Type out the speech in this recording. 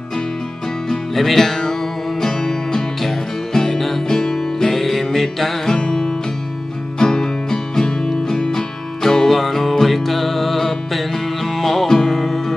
Lay me down, Carolina, lay me down. Don't wanna wake up in the morning.